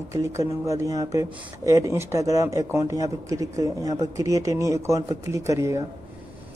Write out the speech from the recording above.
Click करने के बाद यहाँ पे add Instagram account, यहाँ पे create a new account पर क्लिक करिएगा।